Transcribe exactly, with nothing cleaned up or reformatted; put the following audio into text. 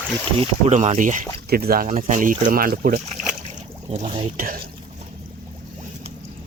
It it पुढं मांडू या, तिथं जागा नाही चांगली, इकडं मांडू पुढं. हे बघा इथं.